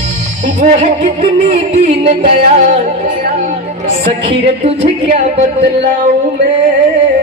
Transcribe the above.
वो है कितनी दीन दयाल, सखी रे तुझे क्या बतलाऊं मैं।